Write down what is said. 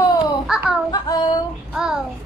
Uh-oh. Uh-oh. Oh.